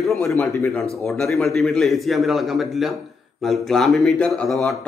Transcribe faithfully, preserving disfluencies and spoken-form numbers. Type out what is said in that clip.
ഒരു മൾട്ടിമീറ്ററാണ്. Ordinary മൾട്ടിമീറ്ററിൽ A C ampere അളക്കാൻ പറ്റില്ല. എന്നാൽ ക്ലാമ്പിംഗ് മീറ്റർ അഥവാ.